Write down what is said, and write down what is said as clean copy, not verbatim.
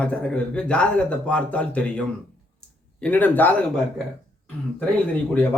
ஆச்சாரங்கள் இருக்குது. ஜாதகத்தை பார்த்தால் தெரியும். என்னிடம் ஜாதகம் பார்க்க திரையில் தெரியக்கூடிய.